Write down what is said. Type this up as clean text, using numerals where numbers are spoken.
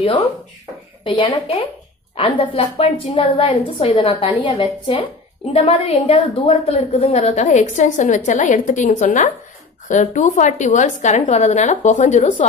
இப்போ எனக்கே அந்த பிளக் பாயிண்ட் சின்னதுதான் இருந்துச்சு. ஸோ இதை நான் தனியா வச்சேன். இந்த மாதிரி எங்கேயாவது தூரத்துல இருக்குதுங்கிறதுக்காக எக்ஸ்டென்ஷன் வச்செல்லாம் எடுத்துட்டீங்கன்னு சொன்னா 240 வோல்ட்ஸ் கரண்ட் வர்றதுனால புகஞ்சிரும். ஸோ